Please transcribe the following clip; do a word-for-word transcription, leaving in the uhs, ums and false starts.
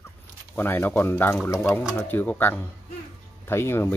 Con này nó còn đang lóng ống, nó chưa có căng. Thấy nhưng mà mình.